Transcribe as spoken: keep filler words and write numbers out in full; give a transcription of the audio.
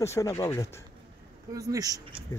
Sve nabavljate? Pa iz Niša. Iz